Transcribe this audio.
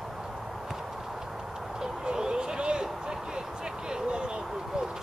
Take it, take it, take it.